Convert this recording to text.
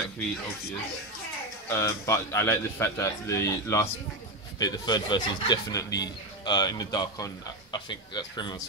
Exactly obvious, but I like the fact that the last bit, the third verse, is definitely in the dark on. I think that's pretty much.